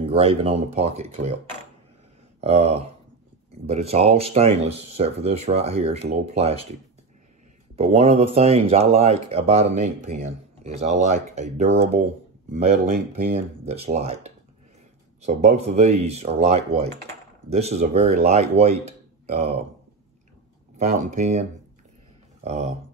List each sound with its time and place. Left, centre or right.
0.0 s speech: centre
2.4 s speech: centre
7.7 s speech: centre
20.7 s speech: right